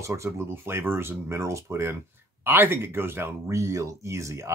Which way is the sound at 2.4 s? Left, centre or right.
Right.